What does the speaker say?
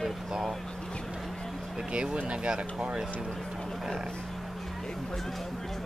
The ball. But Gabe wouldn't have got a card if he would have thrown it back.